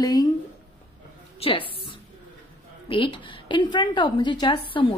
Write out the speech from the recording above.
Playing chess. 8, in front of म्हणजे च्या समोर.